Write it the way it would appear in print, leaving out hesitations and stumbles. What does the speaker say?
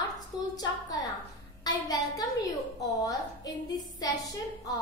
School Chakk Kalan. I welcome you all in this session.